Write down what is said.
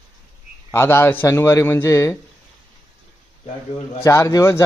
आज शनिवारी म्हणजे 4 दिवस.